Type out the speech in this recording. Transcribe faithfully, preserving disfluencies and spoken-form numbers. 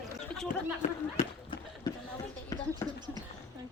Picture na. Tanawan kay ida.